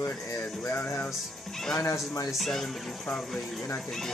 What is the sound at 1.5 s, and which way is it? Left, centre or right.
Music, centre.